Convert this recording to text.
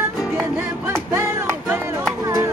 Tú tienes buen pelo, pero.